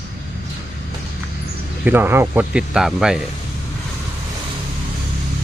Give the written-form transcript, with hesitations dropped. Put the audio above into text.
พี่น้องเฮากดติดตามไว้